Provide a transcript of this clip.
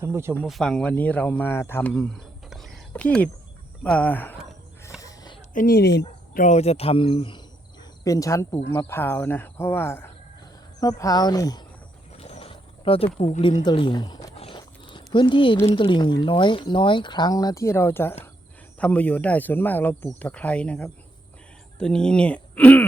ท่านผู้ชมผู้ฟังวันนี้เรามาทำ ที่ ไอ้นี่นี่เราจะทำ เป็นชั้นปลูกมะพร้าวนะ เพราะว่า มะพร้าวนี่ เราจะปลูกริมตลิ่ง พื้นที่ริมตลิ่งนี่น้อยน้อยครั้งนะที่เราจะ ทำประโยชน์ได้ส่วนมากเราปลูกตะไคร้นะครับ ตัวนี้เนี่ย